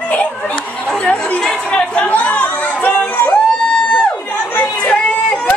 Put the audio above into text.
You gotta come down.